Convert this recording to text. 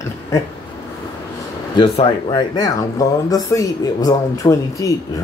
Just like right now, I'm going to sleep. It was on 22.